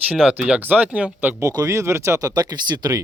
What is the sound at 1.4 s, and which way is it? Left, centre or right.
Speech, right.